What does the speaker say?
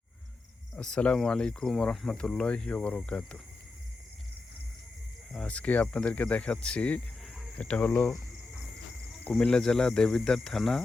আসসালামু আলাইকুম রহমতুল্লাহি বরকাত। আজকে আপনাদেরকে দেখাচ্ছি, এটা হলো কুমিল্লা জেলা দেবিদ্বার থানা।